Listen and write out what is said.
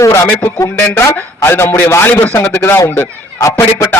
ஒரு அமைப்புக்கு உண்டென்றால் அது நம்முடைய வாலிபர் சங்கத்துக்கு தான் உண்டு. அப்படிப்பட்ட